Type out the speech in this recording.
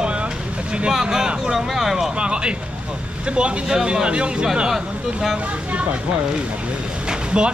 100块，有人要爱无？ 100块，欸，这无要紧，这你放心啦。馄饨汤 100块而已，好便宜啊。无。